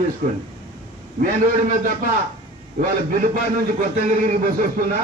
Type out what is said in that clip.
చేసుకోండి. Main road మీద తప్ప ఇవాళ బిల్లుపాడు నుంచి కొత్త వెంకటగిరికి బస్సు వస్తుందా?